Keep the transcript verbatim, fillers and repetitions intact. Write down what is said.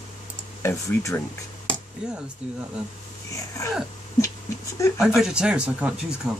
Every drink. Yeah, let's do that then. Yeah. I'm vegetarian, so I can't choose carbonated.